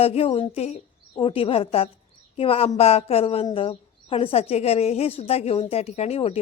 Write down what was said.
घेऊन ते ओटी भरतात किंवा आंबा, करवंद, फणसाचे गरे हे सुद्धा घेऊन त्या ठिकाणी ओटी.